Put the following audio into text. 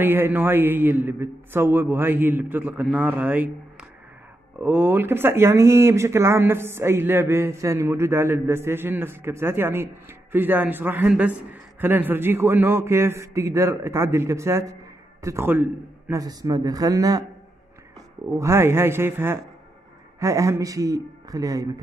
هي انه هاي هي اللي بتصوب وهاي هي اللي بتطلق النار هاي. والكبسات يعني هي بشكل عام نفس اي لعبة ثانية موجودة على البلاي ستيشن، نفس الكبسات، يعني فيش داعي نشرحهن، بس خلينا نفرجيكم انه كيف تقدر تعدل الكبسات. تدخل نفس ما دخلنا، وهاي شايفها، هاي اهم إشي، خليها هاي مكان.